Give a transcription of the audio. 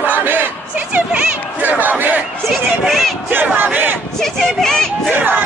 习近平，习近平，习近平。